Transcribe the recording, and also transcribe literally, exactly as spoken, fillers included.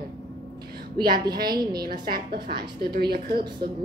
We got the Hangman, a sacrifice, the Three of Cups, the